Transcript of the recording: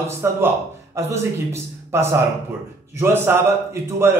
Estadual. As duas equipes passaram por Joaçaba e Tubarão.